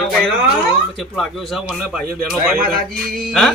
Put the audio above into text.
રોગ ચેપ લાગ્યો છે મને ભાઈઓ બહેનો, ભાઈઓ બહેનો. માતાજી. હા?